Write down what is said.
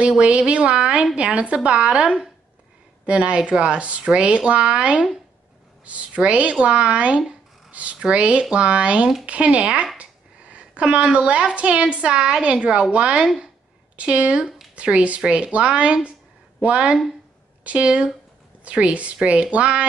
Wavy line down at the bottom. Then I draw a straight line, straight line, straight line, connect. Come on the left-hand side and draw 1, 2, 3 straight lines. 1, 2, 3 straight lines.